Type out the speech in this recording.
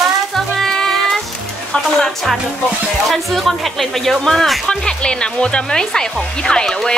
So much. เขาต้องรักฉัน ฉันซื้อคอนแทคเลนส์ไปเยอะมาก คอนแทคเลนส์อะโมจะไม่ใส่ของที่ไทยแล้วเว้ย